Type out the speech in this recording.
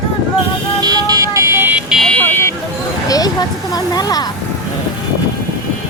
এই হচ্ছে তোমার মেলা।